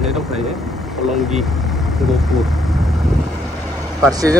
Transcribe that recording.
दंखायो हलंगि गहपुर। फारसेजों।